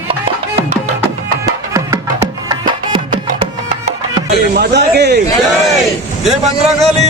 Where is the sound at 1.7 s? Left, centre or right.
Centre.